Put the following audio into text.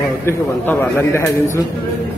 देख्यो भने तपाईँहरूलाई पनि देखाइदिन्छु।